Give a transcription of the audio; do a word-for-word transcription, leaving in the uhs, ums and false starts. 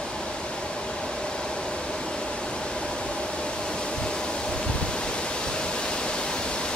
(no speech)